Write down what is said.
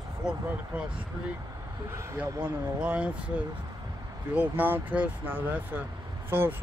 Ford right across the street. You got one in Alliance, the old Montrose. Now that's a Solar.